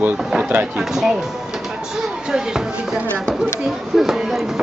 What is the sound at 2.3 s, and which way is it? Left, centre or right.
Speech, centre.